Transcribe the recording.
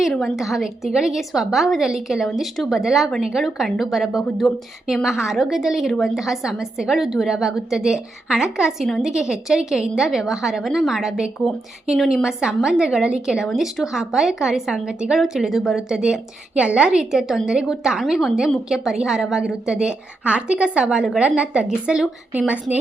ಇರುವಂತಹ ವ್ಯಕ್ತಿಗಳಿಗೆ ಸ್ವಭಾವದಲ್ಲಿ ಕೆಲವೊಂದಿಷ್ಟು ಬದಲಾವಣೆಗಳು ಕಂಡು ಬರಬಹುದು. ನಿಮ್ಮ ಆರೋಗ್ಯದಲ್ಲಿ ಇರುವಂತಹ ಸಮಸ್ಯೆಗಳು ದೂರವಾಗುತ್ತದೆ. ಹಣಕಾಸಿನೊಂದಿಗೆ ಎಚ್ಚರಿಕೆಯಿಂದ ವ್ಯವಹಾರವನ್ನು ಮಾಡಬೇಕು. ಇನ್ನು ನಿಮ್ಮ ಸಂಬಂಧಗಳಲ್ಲಿ ಕೆಲವೊಂದಿಷ್ಟು ಅಪಾಯಕಾರಿ ಸಂಗತಿಗಳು ತಿಳಿದು ಬರುತ್ತದೆ. ಎಲ್ಲ ರೀತಿಯ ತೊಂದರೆಗೂ ತಾಳ್ಮೆ ಒಂದೇ ಮುಖ್ಯ ಪರಿಹಾರವಾಗಿರುತ್ತದೆ. ಆರ್ಥಿಕ ಸವಾಲುಗಳನ್ನು ತಗ್ಗಿಸಲು ನಿಮ್ಮ ಸ್ನೇಹಿತ.